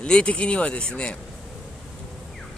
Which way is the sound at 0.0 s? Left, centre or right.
Left.